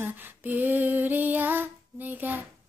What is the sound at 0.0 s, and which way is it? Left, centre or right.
Female singing, right.